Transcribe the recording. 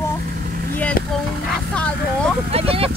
Y él con un asador. Ahí viene.